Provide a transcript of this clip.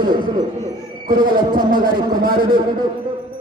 కురువ లచ్చమ్మ గారి కుమారుడు.